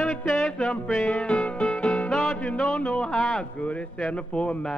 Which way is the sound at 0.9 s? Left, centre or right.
Left.